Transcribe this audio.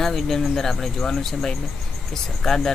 આ વિડીયોની અંદર આપણે જોવાનું છે ભાઈ કે સરકાર દ્વારા.